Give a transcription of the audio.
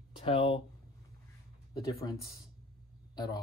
Tell the difference at all.